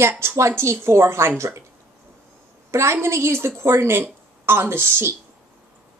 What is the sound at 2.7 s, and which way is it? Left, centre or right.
Speech, right.